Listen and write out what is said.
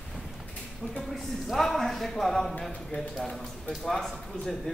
Porque eu precisava declarar um método getArea na superclasse para o ZD.